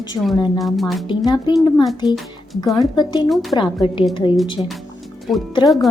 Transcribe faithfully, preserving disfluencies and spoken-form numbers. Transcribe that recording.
ચૂર્ણના માટીના પિંડમાંથી ગણપતિનું પ્રાગટ્ય થયું છે. પુત્ર.